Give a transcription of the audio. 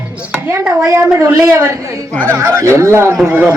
ஏன்டா ஓயாம இது உள்ளேயே வருது? எல்லாம்.